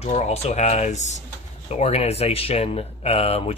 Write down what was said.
Drawer also has the organization, which